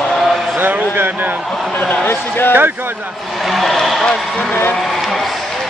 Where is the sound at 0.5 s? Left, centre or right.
Right.